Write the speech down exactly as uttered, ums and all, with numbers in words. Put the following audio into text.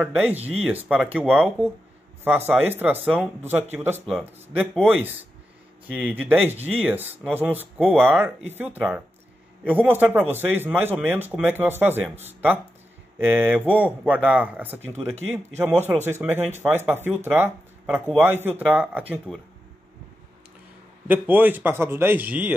dez dias para que o álcool faça a extração dos ativos das plantas. Depois que de dez dias nós vamos coar e filtrar. Eu vou mostrar para vocês mais ou menos como é que nós fazemos, tá? É, eu vou guardar essa tintura aqui e já mostro para vocês como é que a gente faz para filtrar, para coar e filtrar a tintura. Depois de passados dez dias,